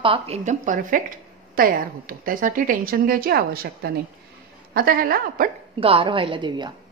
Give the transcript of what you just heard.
पाक एकदम परफेक्ट तयार होतो, त्यासाठी टेन्शन घ्यायची आवश्यकता नाही. आता ह्याला आपण गार व्हायला देऊया.